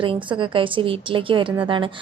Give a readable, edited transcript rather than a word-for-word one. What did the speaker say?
ഡ്രിങ്ക്സൊക്കെ കഴിച്ച് വീട്ടിലേക്ക് വരുന്നതാണ്.